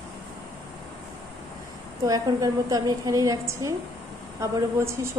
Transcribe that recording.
তো এখনকার মতো আমি এখানেই রাখছি। আবারও বলছি।